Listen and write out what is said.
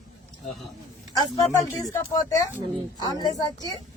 Hospital తీసుకపోతే ambulance వచ్చి.